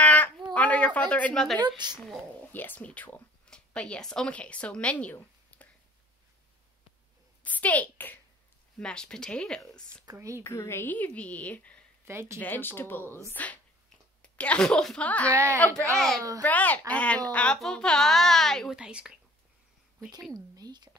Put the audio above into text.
Honor your father and mother. Mutual. Yes, mutual. But yes, okay, so menu. Steak. Mashed potatoes. Gravy. Gravy. Vegetables. Apple pie. Bread. Oh, bread. Oh, bread. And apple pie with ice cream. We can make